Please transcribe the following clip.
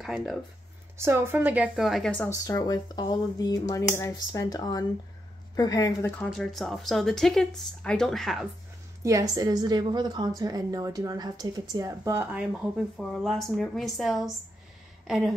Kind of. So from the get-go, I guess I'll start with all of the money that I've spent on preparing for the concert itself. So the tickets I don't have. Yes, it is the day before the concert, and no, I do not have tickets yet, but I am hoping for last minute resales. And if